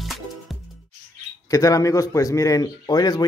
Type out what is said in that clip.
¿Qué tal, amigos? Pues miren, hoy les voy